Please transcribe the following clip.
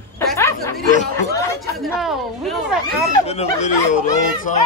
That's the video. No, we need an Been a video the whole time.